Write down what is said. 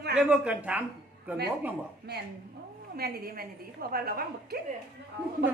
แล้วบ่เกิน3เกิน6ยังบอก แม่นโอ้แม่นดีๆแม่นดีๆเพราะว่าระวังบักกิ๊ก